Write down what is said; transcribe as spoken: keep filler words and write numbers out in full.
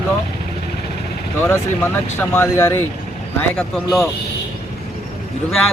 లో గౌరవ శ్రీ మందకృష్ణ మాదిగ గారి నాయకత్వంలో ఇరవై.